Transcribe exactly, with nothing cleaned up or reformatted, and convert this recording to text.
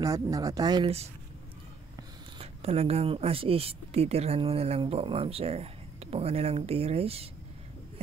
Lahat naka-tiles. Talagang as is, titirhan mo na lang po, ma'am sir. Ito po kanilang terrace.